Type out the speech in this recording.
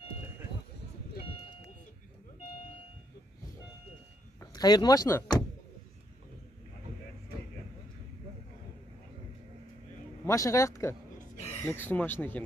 Qayerdiń mashina? Mashina qayaqtiki? Nókistiń mashina eken.